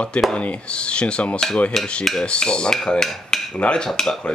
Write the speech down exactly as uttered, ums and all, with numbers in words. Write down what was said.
ってるのに、しゅんさんもすごいヘルシーです。そう、なんかね、慣れちゃった、これ。